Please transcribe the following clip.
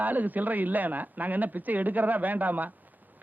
ஆளுக்கு சில்லறை இல்லைன்னா நாங்க என்ன பிச்சை எடுக்கிறதா வேண்டாமா?